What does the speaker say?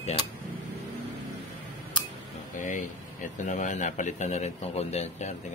Yan. Okay. Ito naman, napalitan na rin itong condenser.